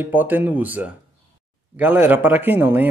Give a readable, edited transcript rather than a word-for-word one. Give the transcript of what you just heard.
hipotenusa. Galera, para quem não lembra,